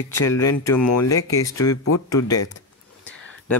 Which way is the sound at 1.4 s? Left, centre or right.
Centre.